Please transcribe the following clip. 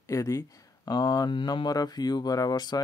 यदि number of you बराबर 100।